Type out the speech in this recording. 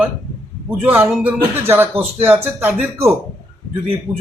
পুজো আনন্দের মধ্যে যারা কষ্টে আছে তাদেরকেও যদি পুজো।